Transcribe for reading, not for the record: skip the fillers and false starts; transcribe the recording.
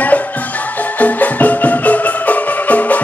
(no speech)